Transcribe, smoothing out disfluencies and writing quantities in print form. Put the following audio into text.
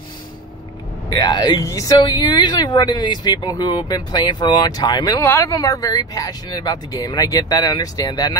Yeah, so you usually run into these people who have been playing for a long time, and a lot of them are very passionate about the game, and I get that, I understand that, and